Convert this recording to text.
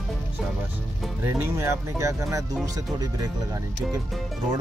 शाबाश। रेनिंग में आपने क्या करना है, दूर से थोड़ी ब्रेक लगानी, क्योंकि रोड।